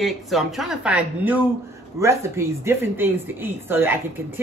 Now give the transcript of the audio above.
So I'm trying to find new recipes, different things to eat so that I can continue.